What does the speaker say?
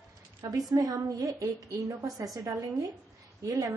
अब इसमें हम ये एक इनो का सैसे डालेंगे। ये लेमन।